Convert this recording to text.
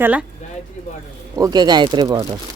त्याला? Okay, Gayatri border.